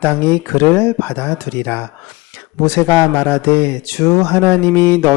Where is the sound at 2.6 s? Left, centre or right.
Left.